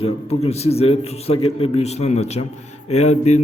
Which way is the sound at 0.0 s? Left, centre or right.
Left.